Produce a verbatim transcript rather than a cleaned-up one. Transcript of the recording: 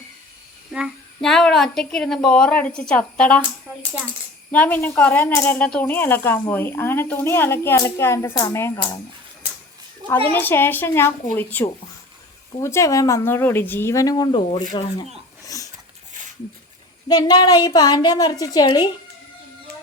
ഞാൻ ഇവിടെ ഒറ്റയ്ക്കിരുന്ന് ബോറടിച്ച് ചത്തടാ. ഞാൻ പിന്നെ കുറേ നേരം എല്ലാം തുണി അലക്കാൻ പോയി. അങ്ങനെ തുണി അലക്കി അലക്കി അതിന്റെ സമയം കളഞ്ഞു. അതിന് ശേഷം ഞാൻ കുളിച്ചു. പൂച്ച ഇവൻ വന്നതോടുകൂടി ജീവനും കൊണ്ട് ഓടിക്കളഞ്ഞു. ഇതെന്നാടാ ഈ പാന്റെ നിറച്ച് ചെളി?